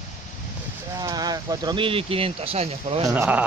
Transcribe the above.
Tendrá 4500 años, por lo menos.